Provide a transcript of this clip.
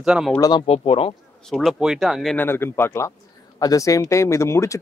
நம்ம உள்ளே தான் போக போகிறோம். ஸோ உள்ளே போயிட்டு அங்கே என்னென்ன இருக்குன்னு பார்க்கலாம். At the same time இது முடிச்சுட்டு.